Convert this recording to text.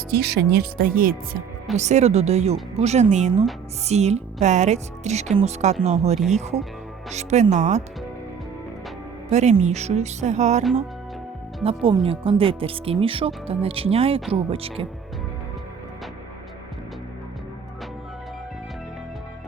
Простіше, ніж здається. До сиру додаю буженину, сіль, перець, трішки мускатного горіху, шпинат. Перемішую все гарно. Наповнюю кондитерський мішок та начиняю трубочки.